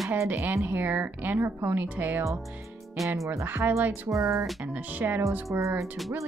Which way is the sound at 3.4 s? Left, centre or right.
Right.